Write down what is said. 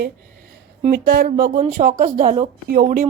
मी तर बघून शॉकच झालो एवढी.